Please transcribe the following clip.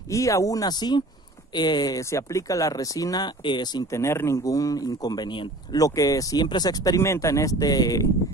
Y aún así se aplica la resina sin tener ningún inconveniente. Lo que siempre se experimenta en este